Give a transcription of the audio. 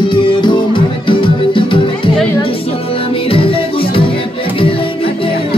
Quedó, muévete, muévete, muévete. Yo solo la miré, me gustó, me pegué, la invité.